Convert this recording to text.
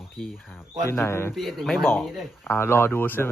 ที่ครับ ที่ไหน ไม่บอก รอดูใช่ไหม